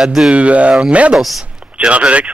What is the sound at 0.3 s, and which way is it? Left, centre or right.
Speech, right.